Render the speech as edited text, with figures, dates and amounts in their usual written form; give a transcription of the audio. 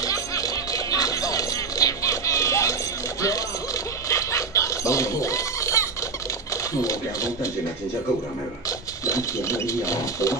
无上好，我惊讲等下若真正阁有人来，咱行了以后，无。